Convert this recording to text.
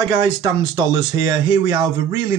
Hi guys, Dan's Dollars here. Here we are with a really